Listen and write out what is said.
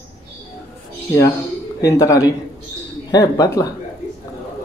Ya, pintar Ali. Hebat lah.